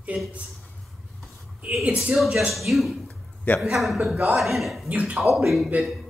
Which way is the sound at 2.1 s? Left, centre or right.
Centre.